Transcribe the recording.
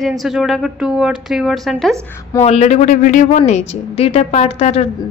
ଜିନିଷ ଯେଉଁଗୁଡ଼ାକ two word, three word sentence, ମୁଁ ଅଲରେଡ଼ି ଗୋଟେ ଭିଡ଼ିଓ ବନେଇଛି, ଦୁଇଟା ପାର୍ଟ ତାର।